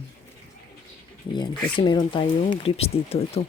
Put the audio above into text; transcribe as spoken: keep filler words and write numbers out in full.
Ayan, kasi mayroon tayong grapes dito. Ito.